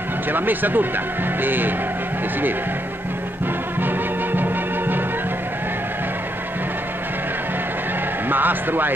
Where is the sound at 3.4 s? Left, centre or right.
Right.